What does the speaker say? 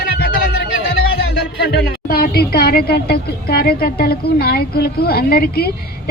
పెద్దలందరికీ ధన్యవాదాలు తెలుపుకుంటున్నాను. పార్టీ కార్యకర్తలకు, నాయకులకు అందరికీ.